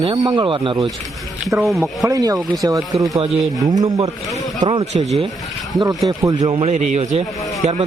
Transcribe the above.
ને મંગળવારના રોજ. મિત્રો, મગફળીની આવક વિશે વાત કરું તો આજે ડૂમ નંબર 3 છે જે મિત્રો તે ફૂલ જોવા મળી રહ્યો છે. ત્યારબાદ.